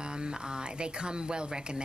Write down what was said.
They come well recommended.